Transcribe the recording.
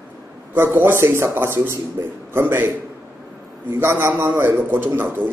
佢話過咗48小時未？佢未。而家啱啱係6個鐘頭到。